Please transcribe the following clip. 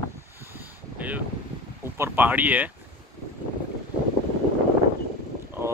ये ऊपर पहाड़ी है।